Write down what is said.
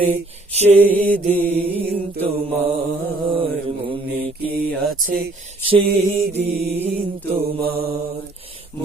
সেই দিন তোমার? মনে কি আছে সেই দিন তোমার?